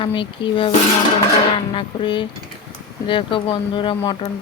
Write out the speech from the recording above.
আমি কিভাবে মটনটা রান্না করি দেখো বন্ধুরা। মটন।